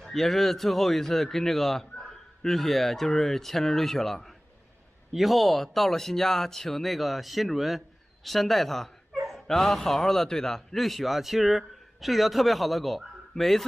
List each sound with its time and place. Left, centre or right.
0.0 s a man's voice: centre